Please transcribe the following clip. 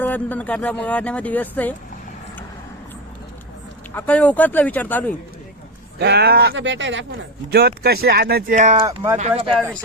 वंदन करण्यामध्ये व्यस्त आहे. आकाश भाऊ, कसला विचार चालू आहे? का ज्योत कशी आणायची हा महत्वाचा विषय.